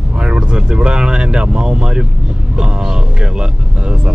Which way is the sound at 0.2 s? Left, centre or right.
Right.